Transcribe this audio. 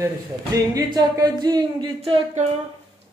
Jingi chaka jingi chaka.